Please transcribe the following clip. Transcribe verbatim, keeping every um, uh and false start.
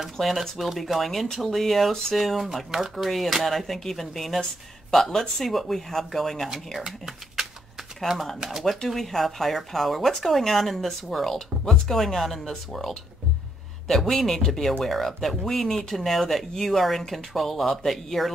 And planets will be going into Leo soon, like Mercury, and then I think even Venus. But let's see what we have going on here. Come on now. What do we have, higher power? What's going on in this world? What's going on in this world that we need to be aware of, that we need to know that you are in control of, that your